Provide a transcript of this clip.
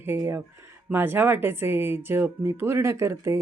हे माझ्या वाटेचे जप मी पूर्ण करते.